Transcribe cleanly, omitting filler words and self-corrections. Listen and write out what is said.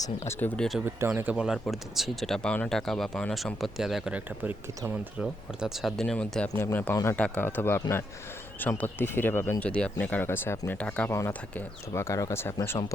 আজকের ভিডিও টপিকটা অনেকে বলার পর দিচ্ছি, যেটা পাওনা টাকা বা পাওনা সম্পত্তি আদায় করার একটা পরীক্ষিত মন্ত্র। অর্থাৎ 7 দিনের মধ্যে আপনি আপনার পাওনা টাকা অথবা আপনার সম্পত্তি ফিরে পাবেন, যদি আপনি কারো কাছে আপনি টাকা পাওনা থাকে অথবা কারো কাছে আপনার সম্পত্তি।